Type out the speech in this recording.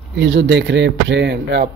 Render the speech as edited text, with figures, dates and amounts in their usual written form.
ये जो देख रहे हैं फ्रेंड आप।